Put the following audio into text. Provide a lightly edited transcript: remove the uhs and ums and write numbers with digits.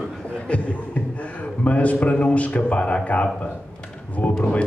Mas para não escapar à capa, vou aproveitar.